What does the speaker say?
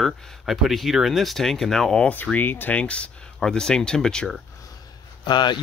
I put a heater in this tank, and now all three tanks are the same temperature.